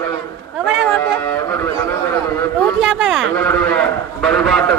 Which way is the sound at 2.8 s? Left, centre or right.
Centre.